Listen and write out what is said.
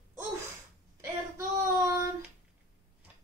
Uf, perdón.